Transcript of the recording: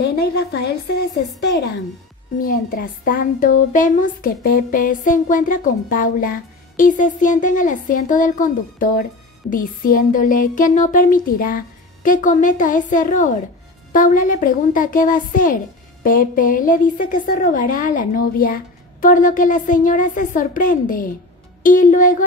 Elena y Rafael se desesperan. Mientras tanto, vemos que Pepe se encuentra con Paula y se sienta en el asiento del conductor, diciéndole que no permitirá que cometa ese error. Paula le pregunta qué va a hacer. Pepe le dice que se robará a la novia, por lo que la señora se sorprende. Y luego